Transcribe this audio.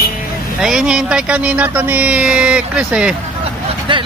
Ay, hinihintay kanina to ni Chris eh.